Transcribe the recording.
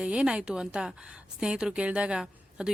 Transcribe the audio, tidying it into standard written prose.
ಏನಾಯಿತು ಅಂತ ಸ್ನೇಹಿತರು ಕೇಳಿದಾಗ ಅದು.